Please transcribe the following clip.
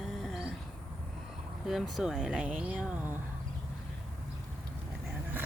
เริ่มสวยแล้ว สวยแล้วนะคะ